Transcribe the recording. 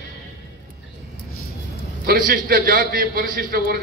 ಪರಿಶಿಷ್ಟ ಜಾತಿ, ಪರಿಶಿಷ್ಟ ವರ್ಗ.